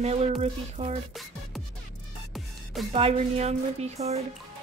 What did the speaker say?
Miller rookie card. A Byron Young rookie card.